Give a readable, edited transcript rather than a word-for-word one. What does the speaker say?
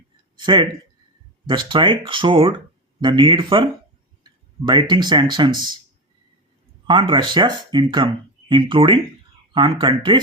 said the strike showed the need for biting sanctions on Russia's income, including on countries.